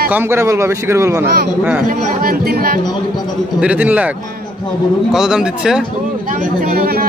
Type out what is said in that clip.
কম করে বলবা, বেশি করে বলবা না। হ্যাঁ, 3 লাখ। 2-3 লাখ। কত দাম দিচ্ছে? দাম দিচ্ছে মনে।